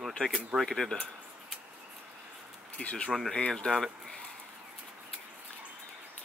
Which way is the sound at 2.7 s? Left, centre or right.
Left.